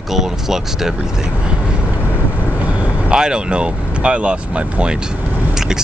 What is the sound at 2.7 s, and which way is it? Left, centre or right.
Vehicle, right.